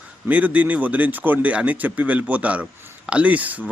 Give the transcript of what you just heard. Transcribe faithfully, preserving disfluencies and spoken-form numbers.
మీరు దీన్ని వదిలించుకోండి అని చెప్పి వెళ్ళిపోతారు. అలీస్.